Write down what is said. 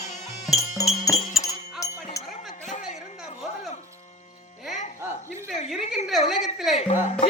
அப்படி பரம கடவுளை இருந்த போதிலும் இந்த இருக்கின்ற உலகத்திலே.